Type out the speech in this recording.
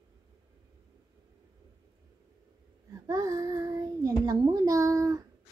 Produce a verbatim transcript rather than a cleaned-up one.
Bye-bye! Yan lang muna.